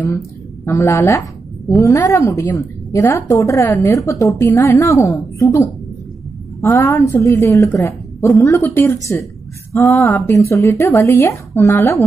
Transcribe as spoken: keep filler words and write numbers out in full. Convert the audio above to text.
நம்மளால உணர முடியும். ஏதாவது தொடுற நெருப்ப தொட்டினா என்ன ஆகும்? சுடும். ஆன்னு சொல்லிட்டு இழுக்கிற ஒரு முள்ளு குத்திருச்சு ஆ அப்படின்னு சொல்லிட்டு வலிய உன்னால.